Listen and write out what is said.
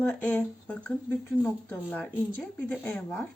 E, bakın bütün noktalar ince, bir de E var.